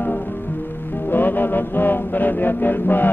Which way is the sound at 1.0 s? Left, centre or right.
Left.